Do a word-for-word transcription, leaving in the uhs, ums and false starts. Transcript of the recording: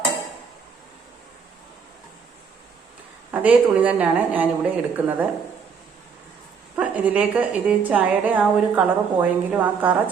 അതേ തുണി തന്നെയാണ് ഞാനിവിടെ എടുക്കുന്നത്. അപ്പം ഇതിലേക്ക് ഇത് ചായയുടെ ആ ഒരു കളറ് പോയെങ്കിലും ആ കറ.